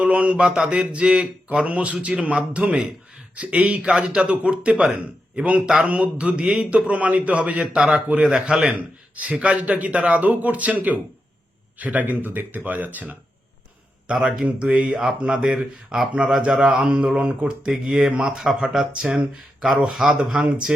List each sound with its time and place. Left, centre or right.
0.0 s a man's voice: right
14.1 s speech: centre
16.8 s speech: right
17.7 s speech: centre
20.1 s speech: right